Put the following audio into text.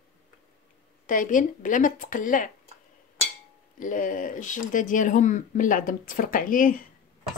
طايبين بلا ما تقلع الجلدة ديالهم من العظم، تفرق عليه.